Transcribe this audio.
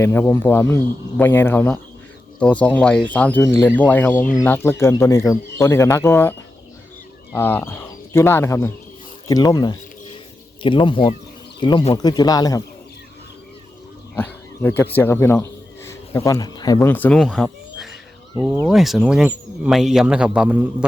ล่นครับผมเพราะว่ามันบ่ใหญ่นะครับเนาะ ตัว230นี่เล่นบ่ไหวครับผมหนักเหลือเกินตัวนี้ก็หนักก็ จุฬานะครับเนี่ยกินล่มหน่อย กินล่มโหดกินล่มโหดคือจุฬาเลยครับ อ่ะเดี๋ยวเก็บเสียงครับพี่น้อง แล้วก่อนให้เบิ้งสนูครับ โอ้ยสนูยังไม่เอี่ยมนะครับว่ามัน